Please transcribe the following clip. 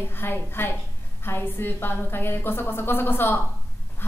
はいはいはい、スーパーの陰でこそこそこそこそ。